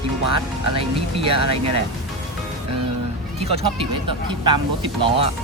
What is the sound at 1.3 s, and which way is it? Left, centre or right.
Speech, right.